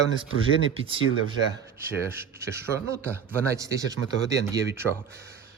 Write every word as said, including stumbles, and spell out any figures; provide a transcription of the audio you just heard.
Вони з пружини підсіли вже, чи, чи що. Ну та дванадцять тисяч мотогодин є від чого.